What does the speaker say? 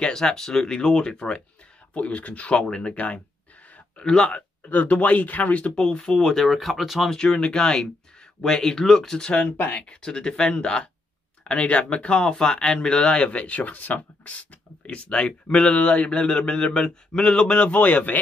Gets absolutely lauded for it. I thought he was controlling the game. The way he carries the ball forward, there were a couple of times during the game where he'd look to turn back to the defender and he'd have MacArthur and Milivojevic or something. His name, Milivojevic.